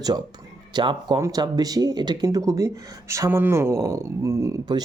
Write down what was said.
চাপ কম চাপ বেশি, এটা কিন্তু খুবই সামান্য।